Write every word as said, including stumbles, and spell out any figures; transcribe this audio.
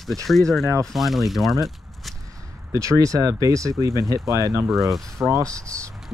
The trees are now finally dormant. The trees have basically been hit by a number of frosts.